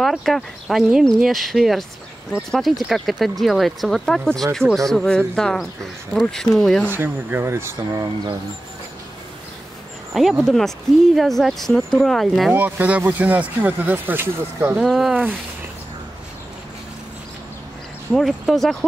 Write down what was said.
Парка, они мне шерсть. Вот смотрите, как это делается. Вот так вот счесывают, да, вручную. Зачем вы говорите, что мы вам дали? А я буду носки вязать с натуральной. Вот, когда будете носки, вы тогда спасибо скажете. Да. Может, кто захочет.